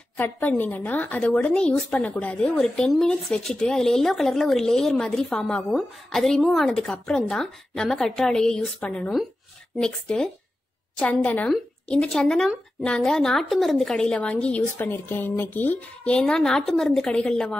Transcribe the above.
Cut பண்ணிங்கன்னா அதை உடனே யூஸ் பண்ணக்கூடாது. ஒரு 10 மினிட்ஸ் வச்சுட்டு அதில் எல்லோ கலரில் ஒரு லேயர் மாதிரி ஃபார்ம் ஆகும். அது ரிமூவ் ஆனதுக்கு அப்புறம் தான் நம்ம கற்றாழையை யூஸ் பண்ணணும். நெக்ஸ்ட்டு சந்தனம். இந்த சந்தனம் நாங்கள் நாட்டு மருந்து கடையில் வாங்கி யூஸ் பண்ணியிருக்கேன் இன்னைக்கு. ஏன்னா நாட்டு மருந்து கடைகளில்